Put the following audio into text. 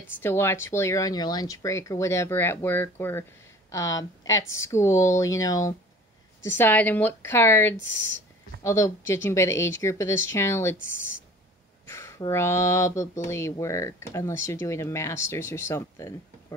To watch while you're on your lunch break or whatever at work or at school, you know, deciding what cards. Although, judging by the age group of this channel, it's probably work unless you're doing a master's or something.